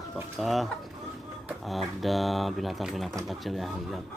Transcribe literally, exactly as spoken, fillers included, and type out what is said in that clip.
Apakah ada binatang-binatang kecil yang hinggap.